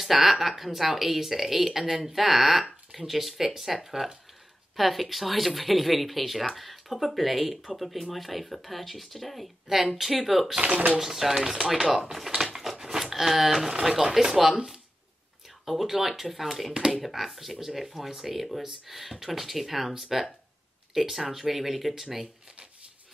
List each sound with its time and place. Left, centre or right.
0.0 s speech: centre
12.8 s a sound: centre
13.7 s speech: centre
15.6 s speech: centre